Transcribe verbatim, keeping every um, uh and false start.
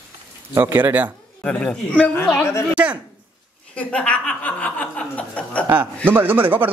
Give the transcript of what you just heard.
Okay, ready. ಹಾಂ, ದುಂಬರಿ ದುಂಬರಿ ಗೊಬ್ಬರ.